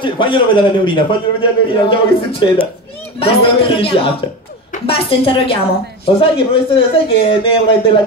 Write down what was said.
Faglielo vedere a Neurina, faglielo vedere a Neurina, vediamo che succede. Basta, Sicuramente gli piace. Basta, interroghiamo. Lo sai che, professore, sai che Neura è della